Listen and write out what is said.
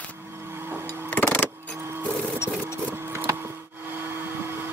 (no speech)